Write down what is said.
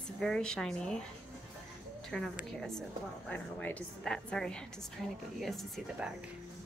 It's very shiny. Turn over, Karaso. Well, I don't know why I just did that. Sorry, just trying to get you guys to see the back.